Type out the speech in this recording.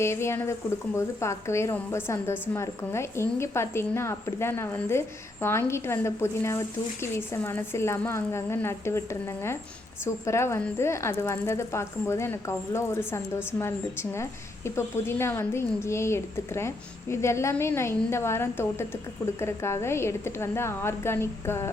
தேவையானதை கொடுக்கும்போது பார்க்கவே ரொம்ப சந்தோஷமாக இருக்குங்க. இங்கே பார்த்தீங்கன்னா அப்படி தான் நான் வந்து வாங்கிட்டு வந்த புதினாவை தூக்கி வீச மனசு இல்லாமல் அங்கங்கே நட்டு விட்டுருந்தேங்க. சூப்பராக வந்து அது வந்ததை பார்க்கும்போது எனக்கு அவ்வளோ ஒரு சந்தோஷமாக இருந்துச்சுங்க. இப்போ புதினா வந்து இங்கேயே எடுத்துக்கிறேன். இது எல்லாமே நான் இந்த வாரம் தோட்டத்துக்கு கொடுக்கறக்காக எடுத்துகிட்டு வந்த ஆர்கானிக்.